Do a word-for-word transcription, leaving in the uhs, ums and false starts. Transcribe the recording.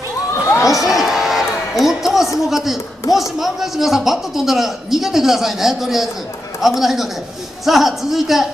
惜しい。音はすごかった。もし万が一皆さんバット飛んだら逃げてくださいね、とりあえず危ないので。さあ続いて。